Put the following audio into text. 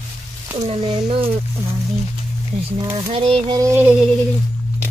Krishna Hare Hare.